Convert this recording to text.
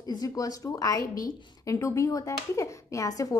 Is equals to I B into B होता है, ठीक है। तो यहाँ से 4।